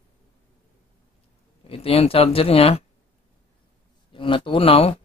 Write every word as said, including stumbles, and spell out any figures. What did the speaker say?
Ito yung charger niya. Yung natunaw.